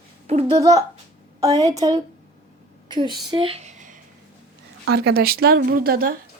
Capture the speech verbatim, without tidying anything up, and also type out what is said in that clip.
Burada da Ayetel Kürsi. Arkadaşlar, burada da.